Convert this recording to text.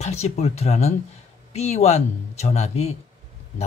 80V라는 B1 전압이.